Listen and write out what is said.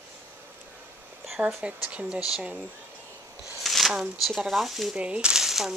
Perfect condition. She got it off eBay for